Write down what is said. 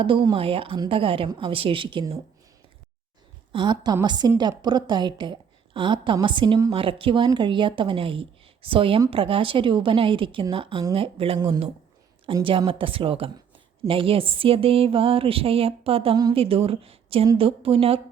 അഗാധവുമായ അന്ധകാരം അവശേഷിക്കുന്നു. ആ തമസിന്റെ അപ്പുറത്തായിട്ട് ആ തമസിനും മറയ്ക്കുവാൻ കഴിയാത്തവനായി സ്വയം പ്രകാശരൂപനായിരിക്കുന്ന അങ്ങ് വിളങ്ങുന്നു. അഞ്ചാമത്തെ ശ്ലോകം. നയസ്യ ദേവാ ഋഷയ പദം വിദുർ ജന്തു പുനർ.